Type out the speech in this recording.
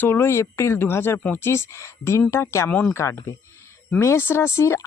16ই April 2025 দিনটা কেমন কাটবে। মেষ রাশির।